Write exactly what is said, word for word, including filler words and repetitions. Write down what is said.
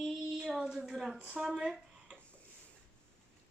I odwracamy.